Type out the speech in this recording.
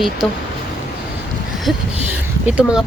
Dito. Ito mga